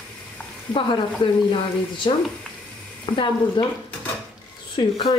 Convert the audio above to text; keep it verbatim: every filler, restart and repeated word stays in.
Baharatlarını ilave edeceğim. Ben burada suyu